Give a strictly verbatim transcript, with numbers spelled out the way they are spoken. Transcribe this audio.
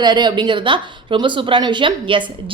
அப்படிங்கிறது தான் ரொம்ப சூப்பரான விஷயம். எஸ்.